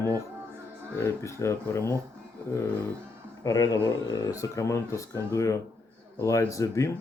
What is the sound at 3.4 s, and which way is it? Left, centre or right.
A man's voice, left.